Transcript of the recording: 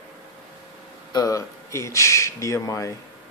HDMI.